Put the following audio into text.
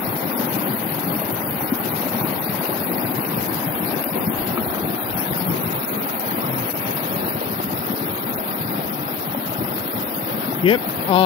Yep.